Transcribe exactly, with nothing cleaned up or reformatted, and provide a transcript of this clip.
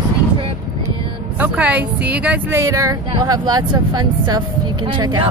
Trip and so Okay, see you guys later. We'll have lots of fun stuff you can check out.